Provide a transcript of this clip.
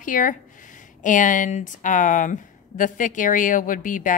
Here, and the thick area would be back.